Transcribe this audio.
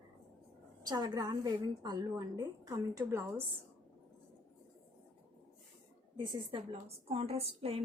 చాలా grand weaving పళ్ళు అండి. Coming to blouse, this is the blouse, contrast plain.